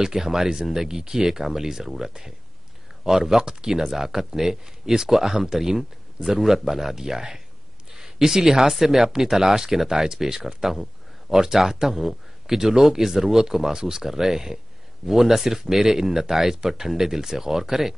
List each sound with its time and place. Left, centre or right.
0.0 s speech: centre